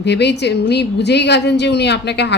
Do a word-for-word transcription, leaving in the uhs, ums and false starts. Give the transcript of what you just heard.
ভেবেই উনি বুঝেই গেছেন যে উনি আপনাকে।